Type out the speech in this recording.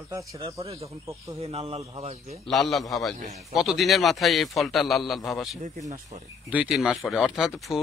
ছেঁড়ার পরে যখন পোক্ত হয়ে লাল লাল ভাব আসবে, লাল লাল ভাব আসবে। হ্যাঁ, কত দিনের মাথায় এই ফলটা লাল লাল ভাব আসে? 2-3 মাস পরে। 2-3 মাস পরে, অর্থাৎ।